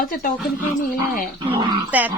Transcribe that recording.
จะโตขึ้นแค่นี้แหละ แต่